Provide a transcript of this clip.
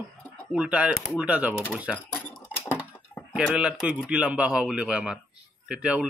উল্টা উল্টা যাব পইচা। কেৰেলাতকৈ গুটি লাম্বা হোৱা বুলি কয় আমাৰ। তেতিয়া।